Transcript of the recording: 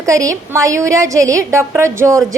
Kareem, Mayura Jaleel, doctor George.